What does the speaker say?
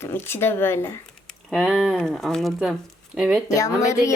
İçi de böyle. He, anladım. Evet, devam Yanları edelim.